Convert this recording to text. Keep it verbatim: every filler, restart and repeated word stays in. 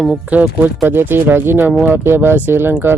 મુખ્ય કોચ પદેથી રાજીનામું આપ્યા બાદ શ્રીલંકા.